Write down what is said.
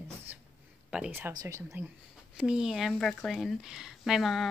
His buddy's house or something. Me and Brooklyn, my mom.